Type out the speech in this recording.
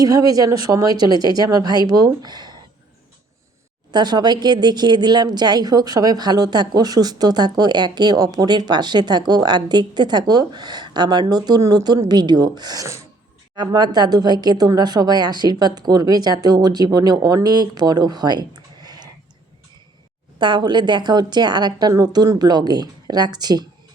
কীভাবে যেন সময় চলে যায় যে আমার ভাই বউ। তা সবাইকে দেখিয়ে দিলাম। যাই হোক, সবাই ভালো থাকো, সুস্থ থাকো, একে অপরের পাশে থাকো আর দেখতে থাকো আমার নতুন নতুন ভিডিও। আমার দাদুভাইকে তোমরা সবাই আশীর্বাদ করবে যাতে ও জীবনে অনেক বড় হয়। তাহলে দেখা হচ্ছে আর একটা নতুন ব্লগে। রাখছি।